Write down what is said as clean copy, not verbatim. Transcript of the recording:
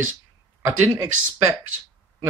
I didn't expect.